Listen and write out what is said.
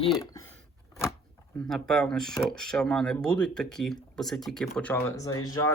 І напевно, що ще в мене будуть такі, бо це тільки почали заїжджати.